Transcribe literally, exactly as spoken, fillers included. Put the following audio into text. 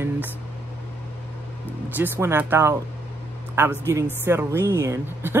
And just when I thought I was getting settled in,